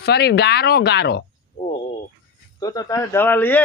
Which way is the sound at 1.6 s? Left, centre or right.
Left.